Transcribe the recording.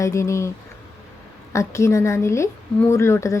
ಇದ್ದೀನಿ. ಅಕ್ಕಿನ ನಾನಿಲ್ಲಿ 3 ಲೋಟದ.